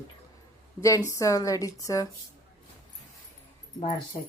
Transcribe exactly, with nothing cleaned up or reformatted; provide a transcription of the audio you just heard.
जेंट्सचं, लेडीजचं? बारशे.